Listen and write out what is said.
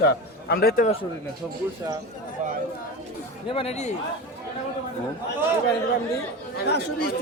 আমরা এতে শুনি না সব গুলশা। নেবা নাকি?